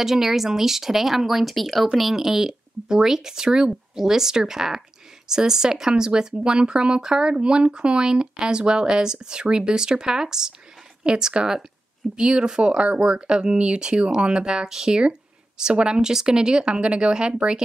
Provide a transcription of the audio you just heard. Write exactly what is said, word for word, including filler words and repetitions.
Legendaries Unleashed. Today I'm going to be opening a Breakthrough Blister Pack. So this set comes with one promo card, one coin, as well as three booster packs. It's got beautiful artwork of Mewtwo on the back here. So what I'm just gonna do, I'm gonna go ahead, break it.